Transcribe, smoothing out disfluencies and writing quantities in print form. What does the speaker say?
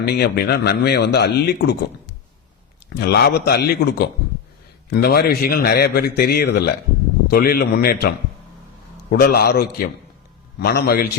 பண்ணீங்க அப்படின்னா நன்மையை வந்து அள்ளி கொடுக்கும், லாபத்தை அள்ளி கொடுக்கும். இந்த மாதிரி விஷயங்கள் நிறைய பேருக்கு தெரியறதில்ல. தொழிலில் முன்னேற்றம், உடல் ஆரோக்கியம், மன மகிழ்ச்சி.